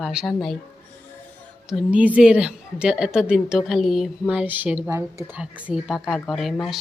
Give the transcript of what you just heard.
ভাষা নাই। তো নিজের এতদিন তো খালি মানুষের বাড়িতে থাকছি, পাকা ঘরে।